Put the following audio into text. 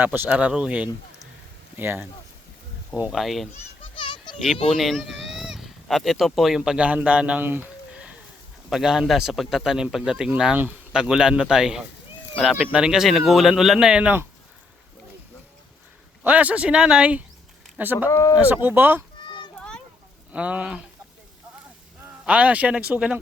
Tapos araruhin. Ayan. Hukayin. Ipunin. At ito po yung paghahanda sa pagtatanim pagdating ng tagulan, no, tay. Malapit na rin kasi nag-uulan-ulan na eh, no. Oy, asa si nanay? Nasa kubo? Siya nagsuga ng